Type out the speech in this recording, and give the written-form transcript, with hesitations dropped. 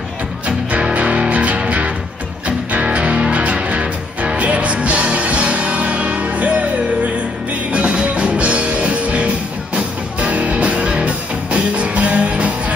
It's night here in big old Tennessee. It's night.